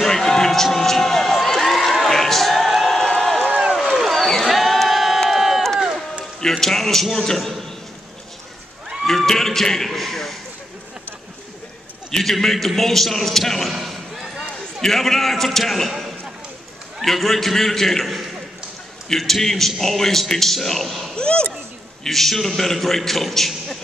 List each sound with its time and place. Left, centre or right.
0.0 s a sound: centre
3.9 s a sound: centre
4.3 s a sound: centre
5.3 s crowd: centre
6.6 s a man's voice: centre
9.0 s a man's voice: centre
12.1 s a man's voice: centre
17.0 s a man's voice: centre
21.1 s speech: left
22.0 s a man's voice: centre